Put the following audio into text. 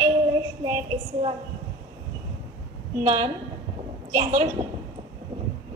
English name is Ngân. Ngân. Yes. English.